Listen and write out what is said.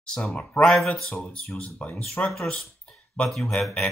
Some are private, so it's used by instructors, but you have